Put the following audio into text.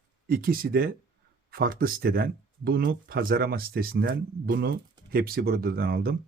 İkisi de farklı siteden. Bunu Pazarama sitesinden, bunu Hepsiburada'dan aldım.